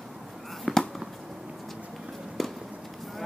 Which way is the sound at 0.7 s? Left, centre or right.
Centre.